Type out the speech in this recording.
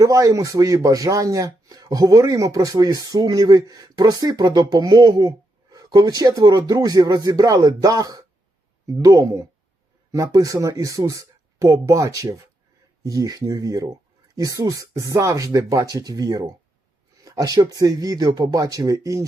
Відкривай йому свої бажання, говори йому про свої сумніви, проси про допомогу. Коли четверо друзів розібрали дах дому, написано, Ісус побачив їхню віру. Ісус завжди бачить віру. А щоб це відео побачили інші,